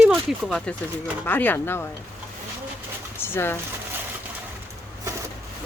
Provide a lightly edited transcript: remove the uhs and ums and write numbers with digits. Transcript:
막힐 것 같아서 지금 말이 안 나와요. 진짜.